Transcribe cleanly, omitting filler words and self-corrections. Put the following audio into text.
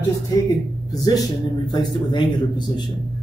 I've just taken position and replaced it with angular position.